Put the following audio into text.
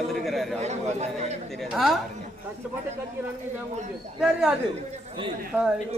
வந்திருக்கிறாரு. அவரு எனக்கு தெரியாது யாருன்னு. கஷ்டப்பட்டு கட்டிக்கிறானுங்க உங்களுக்கு. தெரியாது.